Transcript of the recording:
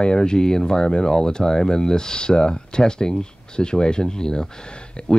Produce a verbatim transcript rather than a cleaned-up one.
Energy environment all the time, and this uh, testing situation, you know, we.